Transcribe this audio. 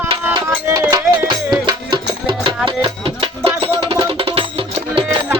রে, বুঝলে না রে পাগল মন তুই বুঝলে না।